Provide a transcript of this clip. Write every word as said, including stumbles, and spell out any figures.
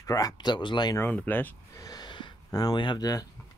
Scrap that was lying around the place. And we have the